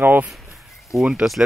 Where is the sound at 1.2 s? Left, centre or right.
Centre.